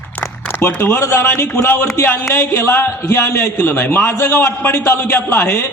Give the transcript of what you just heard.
पटवर्धनांनी कुणावरती अन्याय केला हे आम्ही ऐकलं नाही. माझं गाव आटपाडी तालुक्यातलं आहे.